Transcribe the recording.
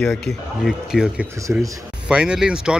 किया की accessories finally install.